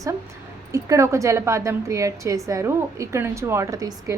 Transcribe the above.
ఇక్కడ ఒక జలపాతం క్రియేట్ చేశారు. ఇక్కడ నుంచి వాటర్ తీసుకెళ్ళి.